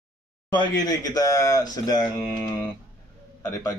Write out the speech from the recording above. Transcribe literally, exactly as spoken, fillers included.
Pagi ini kita sedang hari pagi.